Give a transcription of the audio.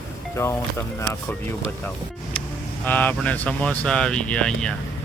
જો હું તમને આખો વ્યૂ બતાવું. આ આપણે સમોસા આવી ગયા અહીંયા.